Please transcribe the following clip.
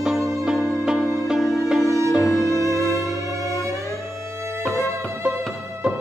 (no speech)